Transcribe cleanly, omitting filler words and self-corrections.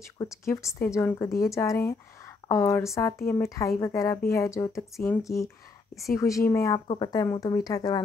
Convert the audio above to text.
कुछ गिफ्ट्स थे जो उनको दिए जा रहे हैं और साथ ही मिठाई वगैरह भी है जो तकसीम की। इसी खुशी में आपको पता है मुँह तो मीठा करवाना।